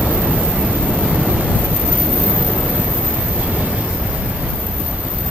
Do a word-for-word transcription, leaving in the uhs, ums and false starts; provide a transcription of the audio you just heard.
(no speech)